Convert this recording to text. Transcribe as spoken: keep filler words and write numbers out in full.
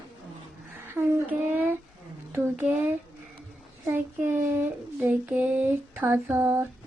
한 개, 두 개, 세 개, 네 개, 다섯.